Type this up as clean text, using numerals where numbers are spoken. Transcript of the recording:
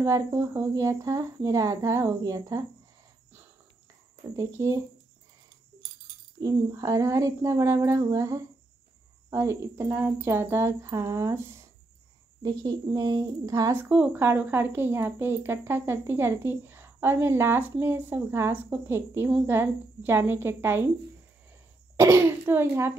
मंगलवार को हो गया था, मेरा आधा हो गया था। तो देखिए अरहर इतना बड़ा बड़ा हुआ है और इतना ज़्यादा घास। देखिए मैं घास को उखाड़ उखाड़ के यहाँ पे इकट्ठा करती जा रही थी और मैं लास्ट में सब घास को फेंकती हूँ घर जाने के टाइम। तो यहाँ।